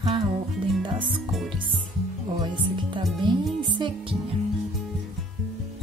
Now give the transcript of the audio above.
A ordem das cores. Ó, essa aqui tá bem sequinha.